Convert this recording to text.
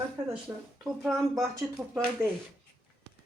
Arkadaşlar, toprağım bahçe toprağı değil.